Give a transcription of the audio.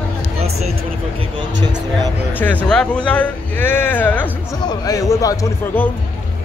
I'll say 24kGoldn, Chance the Rapper. Chance the Rapper was out here? Yeah, that's what's up. Hey, what about 24 Golden?